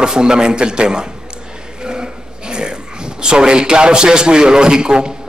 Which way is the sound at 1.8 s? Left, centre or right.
Right.